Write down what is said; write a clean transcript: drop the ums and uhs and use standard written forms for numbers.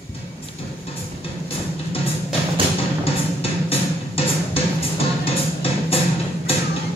(no speech)